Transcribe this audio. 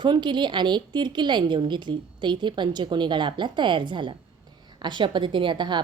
खून केली आणि एक तिरकी लाईन देऊन घेतली. तर इथे पंचकोनी गळा आपला तयार झाला. अशा पद्धतीने आता हा.